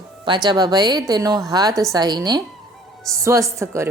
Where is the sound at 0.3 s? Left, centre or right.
Centre.